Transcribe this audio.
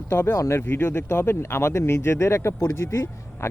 হবে, অন্যের ভিডিও দেখতে হবে, আমাদের নিজেদের একটা পরিচিতি।